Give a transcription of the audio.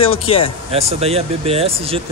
Modelo que é? Essa daí é a BBS GT.